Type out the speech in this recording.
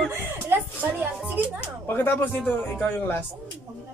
Last, bali, ano. Sige na. Pagkatapos nito, ikaw yung last.